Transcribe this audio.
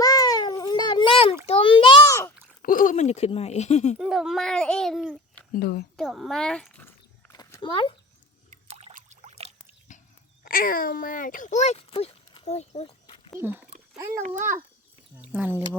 มาโดนน้ำจมเด้ อุ้ยอุ้ยมันจะขึ้นมาเอง โดดมาเอง โดย โดดมา มัน อ้าวมาอุ้ยอุ้ยอุ้ยอุ้ย นั่นหนูว่า นั่นอยู่บ่